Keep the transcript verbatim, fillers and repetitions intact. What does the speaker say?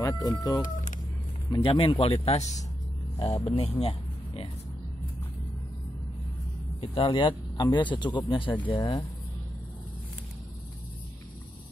Untuk menjamin kualitas uh, benihnya ya. Kita lihat, ambil secukupnya saja.